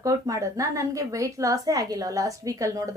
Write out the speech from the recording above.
Workout ಮಾಡೋದನ್ನ ನನಗೆ weight ಲಾಸೇ ಆಗಿಲ್ಲ ಲಾಸ್ಟ್ ವೀಕಲ್ಲಿ ನೋಡಿದ್ರೆ.